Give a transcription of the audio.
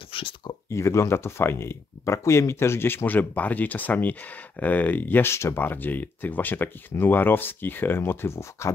To wszystko i wygląda to fajniej. Brakuje mi też gdzieś może bardziej czasami, jeszcze bardziej tych właśnie takich noirowskich motywów.